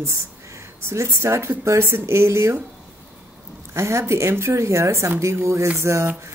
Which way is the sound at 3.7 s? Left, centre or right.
Right.